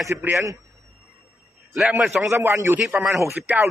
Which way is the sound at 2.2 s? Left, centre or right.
Right.